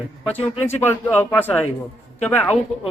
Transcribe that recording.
પછી હું પ્રિન્સિપાલ પાસે આવ્યો કે ભાઈ, આવું.